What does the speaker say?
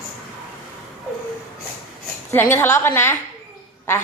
ทีหลังอย่าทะเลาะกันนะ ไป